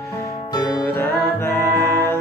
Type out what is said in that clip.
Through the valley.